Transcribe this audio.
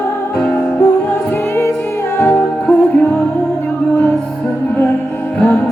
무너지지 않고 견뎌왔음에.